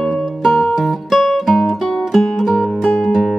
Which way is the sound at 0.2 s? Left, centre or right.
Centre.